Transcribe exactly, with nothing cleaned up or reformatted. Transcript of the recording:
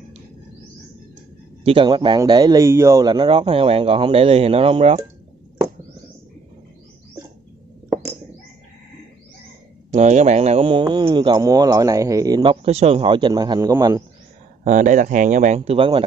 Chỉ cần các bạn để ly vô là nó rót nha các bạn, còn không để ly thì nó không rót. Rồi các bạn nào có muốn nhu cầu mua loại này thì inbox cái số điện thoại trên màn hình của mình để đặt hàng nha bạn, tư vấn và đặt.